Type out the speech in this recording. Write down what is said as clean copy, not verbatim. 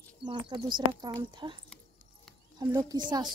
माँ का दूसरा काम था। हम लोग की सास।